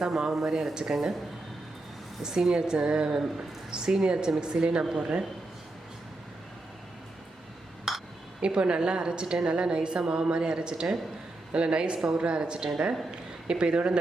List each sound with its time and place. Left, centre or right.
0.0 s speech: centre
2.2 s a woman's voice: centre
4.8 s speech: centre
7.9 s a sound: centre
8.4 s a woman's voice: right